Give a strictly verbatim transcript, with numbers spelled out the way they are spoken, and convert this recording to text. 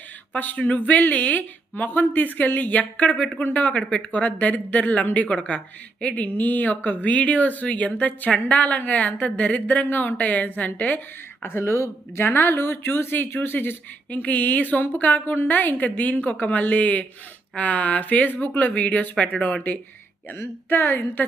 First నువ్వెళ్ళి ముఖం తీసుకెళ్ళి ఎక్కడ పెట్టుకుంటావో అక్కడ పెట్టుకోరా దరిద్ర లండి కొడక. ఏంటి నీ యొక్క వీడియోస్ ఎంత చండాలంగా ఎంత దరిద్రంగా ఉంటాయి అంటే అసలు జనాలు చూసి చూసి చూసి ఇంక ఈ సొంపు కాకుండా ఇంకా దీనికి ఒక మళ్ళీ ఫేస్బుక్లో వీడియోస్ పెట్టడం అంటే ఎంత ఇంత.